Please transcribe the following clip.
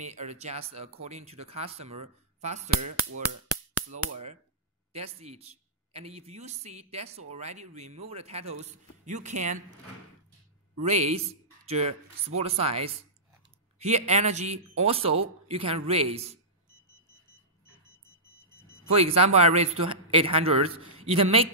Adjust according to the customer, faster or slower. That's it. And if you see that's already removed the titles, you can raise the spot size. Here energy also you can raise. For example, I raise to 800. It make.